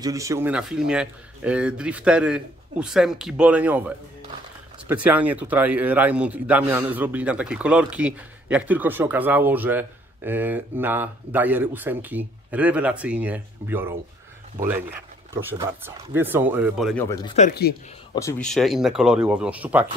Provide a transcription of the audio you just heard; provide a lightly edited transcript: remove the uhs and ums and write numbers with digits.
Widzieliście u mnie na filmie driftery ósemki boleniowe. Specjalnie tutaj Rajmund i Damian zrobili nam takie kolorki. Jak tylko się okazało, że na dajery ósemki rewelacyjnie biorą bolenie. Proszę bardzo. Więc są boleniowe drifterki. Oczywiście inne kolory łowią szczupaki.